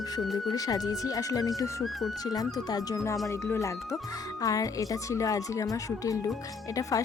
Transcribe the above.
সুন্দর করে সাজিয়েছি। আসলে আমি একটু শ্যুট করছিলাম, তো তার জন্য আমার এগুলো লাগতো। আর এটা ছিল আজকে আমার শ্যুটের লুক। এটা ফার্স্ট।